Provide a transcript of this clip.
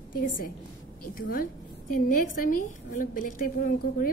ঠিক আছে, এইটো হ'ল। এতিয়া নেক্সট আমি অলপ বেলেগ টাইপৰ অংক কৰিম।